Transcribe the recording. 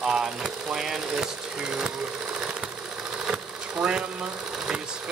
And my plan is to trim these